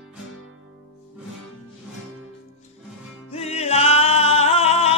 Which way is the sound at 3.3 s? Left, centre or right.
Centre.